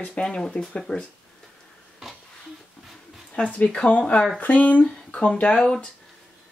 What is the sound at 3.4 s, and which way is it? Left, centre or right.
Speech, left.